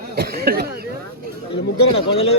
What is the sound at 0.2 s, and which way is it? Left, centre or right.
Speech, right.